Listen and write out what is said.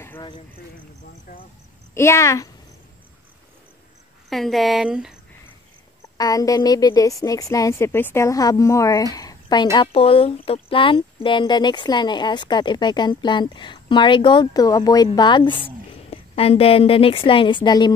Dragon fruit in the bunkhouse? Yeah. And then maybe this next line, if we still have more pineapple to plant, then the next line I ask Kat if I can plant marigold to avoid bugs. And then the next line is the lemon.